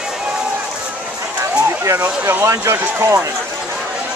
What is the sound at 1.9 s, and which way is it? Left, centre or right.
Speech, right.